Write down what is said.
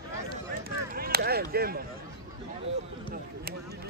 Geil, gehen wir.